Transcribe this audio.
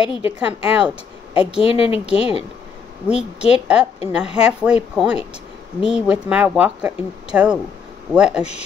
Ready to come out again and again. We get up in the halfway point, me with my walker in tow. What a